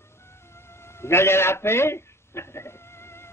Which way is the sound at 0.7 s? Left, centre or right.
Left.